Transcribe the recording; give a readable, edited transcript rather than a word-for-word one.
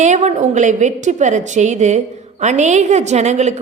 தேவன் உங்களை வெற்றி பெறச் செய்து அநேக ஜனங்களுக்கு.